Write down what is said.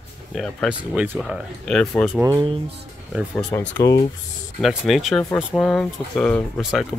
Yeah, price is way too high. Air Force Ones, Air Force One scopes. Next Nature Air Force Ones with the recycled.